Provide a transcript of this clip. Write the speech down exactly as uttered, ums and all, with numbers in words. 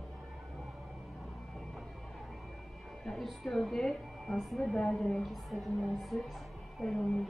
Yani üst gövde aslında bel demek istedim. Yani sırt, bel omurga.